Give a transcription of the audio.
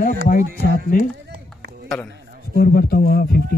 Bite साथ में score बढ़ता हुआ 50।